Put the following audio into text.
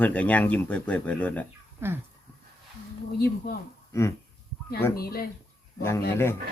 พิ่นก็ย่างยิ้มเปื่อยๆไปรถละ อืม โอ้ยิ้มพร้อม อืม ย่างหนีเลย ย่างหนีเลย